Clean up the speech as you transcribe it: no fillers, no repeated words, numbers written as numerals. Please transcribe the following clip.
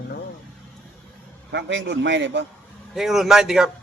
ฟังเพลงรุ่นใหม่ได้ปะ เพลงรุ่นใหม่ดิครับ